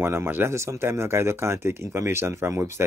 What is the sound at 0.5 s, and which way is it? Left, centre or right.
Speech, right.